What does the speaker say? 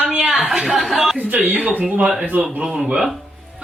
진짜 이유가 궁금해서 물어보는 거야?